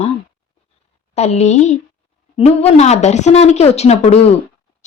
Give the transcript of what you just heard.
తల్లి, నువ్వు నా దర్శనానికి వచ్చినప్పుడు.